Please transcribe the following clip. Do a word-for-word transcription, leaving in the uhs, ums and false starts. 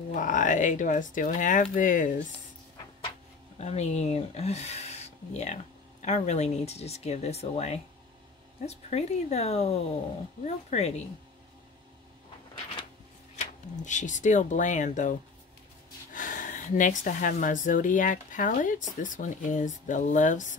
Why do I still have this? I mean, yeah, I really need to just give this away. That's pretty though. Real pretty. She's still bland though. Next, I have my Zodiac palettes. This one is the Love